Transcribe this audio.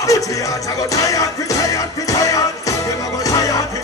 Dirty heart, I go tired, tired, tired. Them a go tired.